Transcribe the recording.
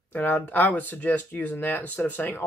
And I would suggest using that instead of saying